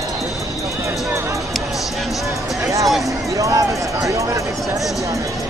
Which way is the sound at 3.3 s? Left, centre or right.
Right.